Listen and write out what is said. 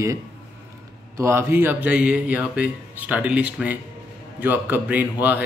तो अभी आप जाइए यहाँ पे स्टडी लिस्ट में जो आपका ब्रेन हुआ है।